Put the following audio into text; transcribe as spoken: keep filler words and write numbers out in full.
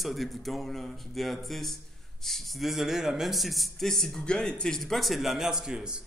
Sur des boutons, là. Je veux dire, tu sais, je suis désolé, là, même si, tu sais, si Google, tu sais, je dis pas que c'est de la merde ce que,